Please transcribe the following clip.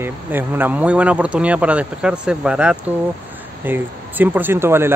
Es una muy buena oportunidad para despejarse, barato, 100% vale la